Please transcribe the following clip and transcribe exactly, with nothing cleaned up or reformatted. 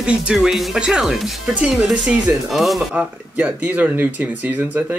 Be doing a challenge for team of the season. Um, uh, yeah, these are new team of the seasons, I think.